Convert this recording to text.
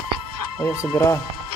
Ayo segera.